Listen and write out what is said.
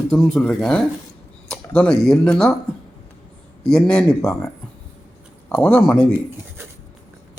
சொல்லியிருக்கேன். அதானே எள்ளுன்னா எண்ணெய்ன்னு நிற்பாங்க, அவங்க தான் மனைவி.